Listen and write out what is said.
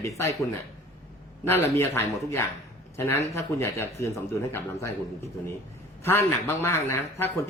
บิดไส้คุณน่ะ นั่นแหละเมียถ่ายหมดทุกอย่าง ฉะนั้นถ้าคุณอยากจะคืนสมดุลให้กับลำไส้คุณคุณกินตัวนี้ ถ้าหนักมากๆนะ ถ้าคน